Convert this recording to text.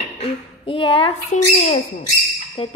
E é assim mesmo.